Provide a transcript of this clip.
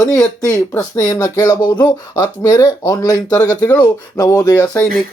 ಧ್ವನಿ ಎತ್ತಿ ಪ್ರಶ್ನೆಯನ್ನು ಕೇಳಬಹುದು. ಆತ್ಮೀಯರೇ, ಆನ್ಲೈನ್ ತರಗತಿಗಳು ನವೋದಯ ಸೈನಿಕ್.